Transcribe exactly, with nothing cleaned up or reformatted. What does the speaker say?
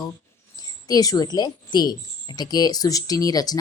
તેષુ એટલે તે, એટલે કે સૃષ્ટિની રચના.